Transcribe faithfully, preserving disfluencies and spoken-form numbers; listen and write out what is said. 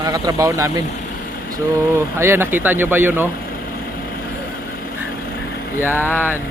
Mga katrabaho namin. So, ayan, nakita nyo ba yun, no? Yan.